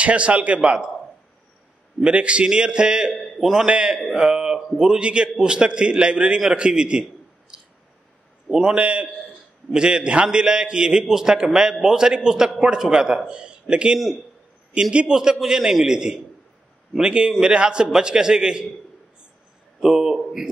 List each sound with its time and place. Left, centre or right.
0.0 s a man's voice: right
2.0 s a man's voice: right
3.2 s a man's voice: centre
3.6 s a man's voice: centre
4.1 s a sound: centre
4.6 s a man's voice: centre
7.5 s squish: centre
8.5 s a man's voice: centre
8.7 s a man's voice: right
19.8 s a man's voice: centre